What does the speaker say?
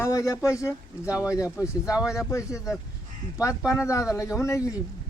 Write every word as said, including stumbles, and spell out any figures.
जावाय द्या पैसे, जावाय द्या पैसे, जावाय द्या पैसे. जा- पाच पाना हजारला घेऊन नाही गेली.